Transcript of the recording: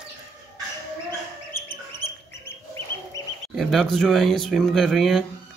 ये डक्स जो हैं ये स्विम कर रही हैं।